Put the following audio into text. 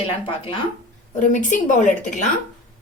பார்க்கலாம். ஒரு மிக்சிங் பவுல் எடுத்துக்கலாம்.